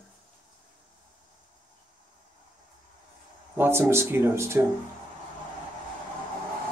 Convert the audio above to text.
Lots of mosquitoes too.